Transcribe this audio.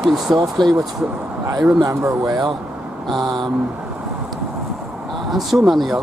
Softly, which I remember well, and so many other.